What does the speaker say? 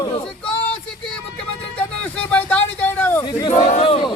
సిగ్గు సిగ్గు ముఖ్యమంత్రి జర్నలిస్టులపై దాడి చేయడం.